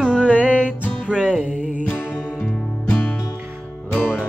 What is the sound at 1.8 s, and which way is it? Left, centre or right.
Music, left.